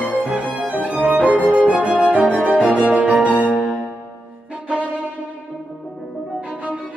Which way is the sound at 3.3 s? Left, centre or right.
Left.